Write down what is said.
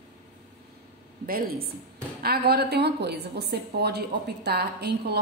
Belíssimo. Agora tem uma coisa, você pode optar em colocar